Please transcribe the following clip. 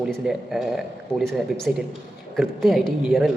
പോലീസിന്റെ വെബ്സൈറ്റിൽ കൃത്യമായിട്ട് ഈ ഇയറിലുള്ള.